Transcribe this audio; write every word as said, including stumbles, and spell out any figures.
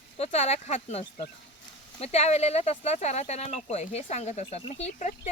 तो चारा खात नसतात. मग त्यावेळेला तसला चारा त्यांना नको आहे हे सांगत असतात. मग ही प्रत्येक.